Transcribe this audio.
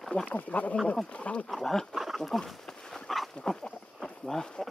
Welcome, welcome, welcome.